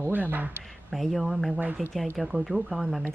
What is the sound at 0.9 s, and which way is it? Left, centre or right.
Speech, centre.